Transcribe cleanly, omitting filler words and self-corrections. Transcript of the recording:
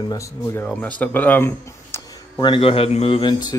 We got it all messed up, but we're gonna go ahead and move into